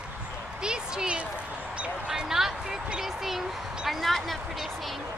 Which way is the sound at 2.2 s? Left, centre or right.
Centre.